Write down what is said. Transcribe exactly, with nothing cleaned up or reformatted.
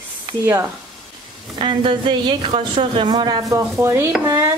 سیاه. اندازه یک قاشق مرباخوری من.